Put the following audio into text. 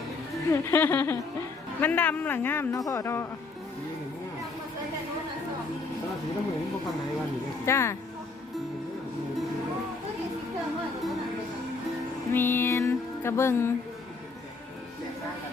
มันดำหลังงามเนาะพ่อเนาะ สีหนึ่งงาม แต่ว่าสีน้ำเหมือนบ่ปานไหนว่านี่ จ้า แมนกระเบิง